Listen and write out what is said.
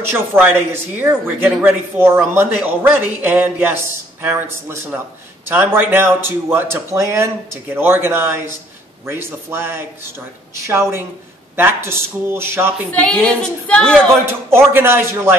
Show Friday is here. We're getting ready for a Monday already, and yes, parents, listen up. Time right now to plan, to get organized, raise the flag, start shouting. Back to school shopping begins. We are going to organize your life.